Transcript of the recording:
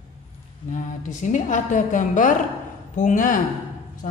Nah, di sini ada gambar bunga.